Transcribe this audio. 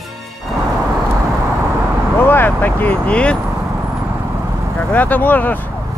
Бывают такие дни, когда ты можешь